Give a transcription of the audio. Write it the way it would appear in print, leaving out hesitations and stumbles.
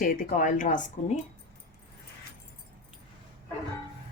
చేతికి ఆయిల్ రాసుకుని.